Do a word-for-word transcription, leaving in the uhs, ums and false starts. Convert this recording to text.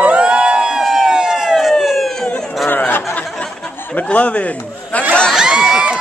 All right. McLovin.